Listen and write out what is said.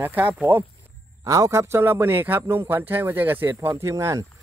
นะครับผม เอาครับ สำหรับมื้อนี้ครับ หนุ่มขวัญชัยหัวใจเกษตรพร้อมทีมงาน